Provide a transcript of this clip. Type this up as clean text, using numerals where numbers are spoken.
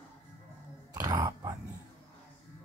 Trapani.